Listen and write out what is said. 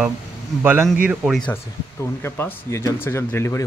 बलंगीर उड़ीसा से, तो उनके पास ये जल्द से जल्द डिलीवरी।